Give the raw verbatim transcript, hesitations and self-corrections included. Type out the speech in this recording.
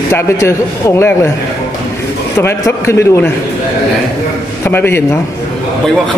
อาจารย์ไปเจอองค์แรกเลย ทำไมขึ้นไปดูเนี่ย ทำไมไปเห็นเขา ไปว่า